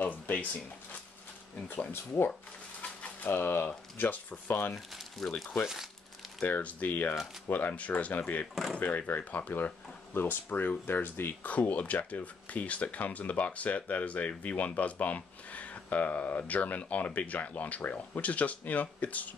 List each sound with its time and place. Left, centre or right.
0.0 s a sound: left
1.7 s speech: left
2.8 s typewriter: left
3.3 s speech: left
3.6 s speech: left
4.7 s speech: centre
6.4 s speech: left
11.4 s speech: left